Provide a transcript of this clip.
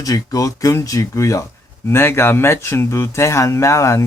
짓고 금지구역. 내가 매춘부 대한 말한.